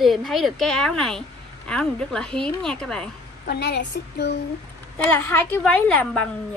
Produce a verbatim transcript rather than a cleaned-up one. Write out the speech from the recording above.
Tìm thấy được cái áo này. Áo này rất là hiếm nha các bạn. Còn đây là xích đu. Đây là hai cái váy làm bằng.